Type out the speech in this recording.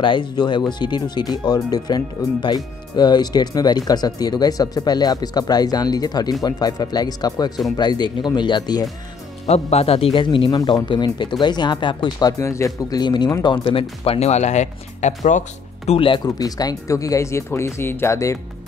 Price जो है वो city to city और डिफरेंट भाई स्टेट्स में वेरी कर सकती है। तो गाइस सबसे पहले आप इसका प्राइस जान लीजिए, 13.55 लाख इसका आपको ex showroom price देखने को मिल जाती है। अब बात आती है guys minimum down payment पे। तो गाइस यहाँ पे आपको स्कॉर्पियो Z2 के लिए minimum down payment पड़ने वाला है अप्रॉक्स 2 लाख रुपीज़ का, क्योंकि गाइस ये थोड़ी सी ज़्यादा